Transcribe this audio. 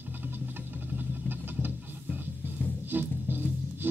(no speech)